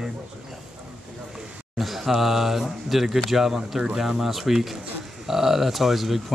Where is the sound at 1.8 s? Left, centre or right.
Centre.